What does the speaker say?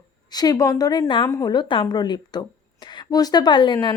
সেই বন্দরের নাম হলো তাম্রলিপ্ত। বুঝতে পারলে না?